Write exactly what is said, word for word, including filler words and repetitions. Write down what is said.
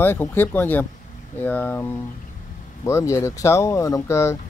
Mới khủng khiếp quá anh chị em. Thì uh, bữa em về được sáu động cơ.